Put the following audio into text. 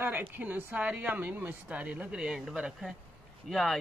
रखी न सारी में इनमें सितारे लग रहे, हैंड वर्क है या।